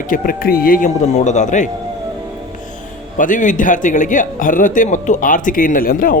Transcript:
ಆಯ್ಕೆ ಪ್ರಕ್ರಿಯೆ ಹೇಗೆ ಎಂಬುದನ್ನು ನೋಡೋದಾದರೆ, ಪದವಿ ವಿದ್ಯಾರ್ಥಿಗಳಿಗೆ ಅರ್ಹತೆ ಮತ್ತು ಆರ್ಥಿಕ ಹಿನ್ನೆಲೆ, ಅಂದರೆ.